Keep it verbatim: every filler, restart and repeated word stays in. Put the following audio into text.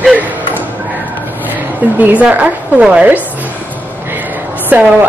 These are our floors. So